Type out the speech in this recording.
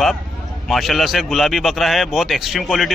आप माशाल्लाह से गुलाबी बकरा है, बहुत एक्सट्रीम क्वालिटी।